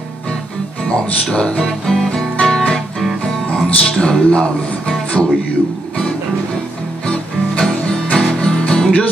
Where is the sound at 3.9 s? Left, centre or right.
Left.